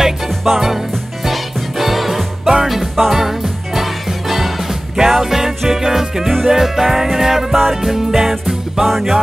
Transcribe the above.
Shake the barn, burn the barn. The cows and chickens can do their thing and everybody can dance to the barnyard.